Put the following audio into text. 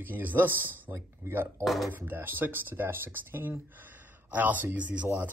You can use this, like we got all the way from -6 to -16. I also use these a lot of